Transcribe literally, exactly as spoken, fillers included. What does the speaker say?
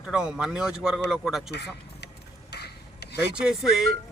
మన నియోజకవర్గంలో కూడా చూసాం. దయచేసి.